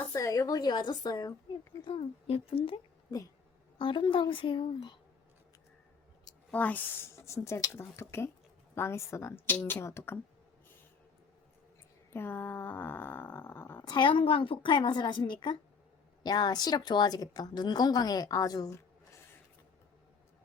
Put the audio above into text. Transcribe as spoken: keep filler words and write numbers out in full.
왔어요. 요복이 와줬어요. 예쁘다. 예쁜데? 네. 아름다우세요. 와씨, 진짜 예쁘다. 어떡해? 망했어, 난. 내 인생 어떡함? 야. 자연광 포카의 맛을 아십니까? 야, 시력 좋아지겠다. 눈 건강에 아주.